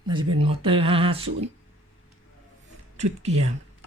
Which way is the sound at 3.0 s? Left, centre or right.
Right.